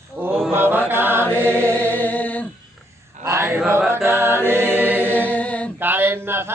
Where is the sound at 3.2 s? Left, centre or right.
Right.